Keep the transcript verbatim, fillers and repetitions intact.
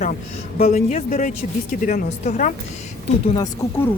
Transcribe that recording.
Болоньєз, до речі, двісті дев'яносто грам. Тут у нас кукурудза.